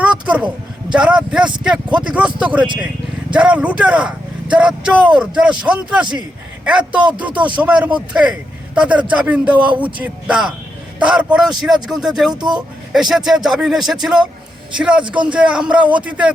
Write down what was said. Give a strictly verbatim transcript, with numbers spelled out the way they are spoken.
অনুরোধ করব, যারা দেশকে ক্ষতিগ্রস্ত করেছে, যারা লুটেরা, যারা চোর, যারা সন্ত্রাসী, এত দ্রুত সময়ের মধ্যে তাদের জামিন দেওয়া উচিত না। তারপরেও সিরাজগঞ্জে যেহেতু এসেছে, জামিন এসেছিল সিরাজগঞ্জে, আমরা অতীতে।